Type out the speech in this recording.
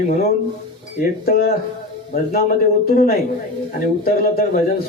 म्हणून एक तर भजनामध्ये उतरू नये आणि उतरलं तर भजन.